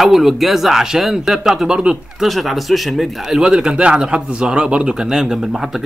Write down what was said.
والجازه عشان بتاعته برضو انتشرت على السوشيال ميديا. الواد اللي كان تايه عند محطة الزهراء برضو كان نايم جنب المحطة.